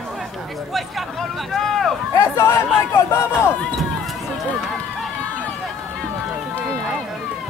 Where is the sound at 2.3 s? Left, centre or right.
Left.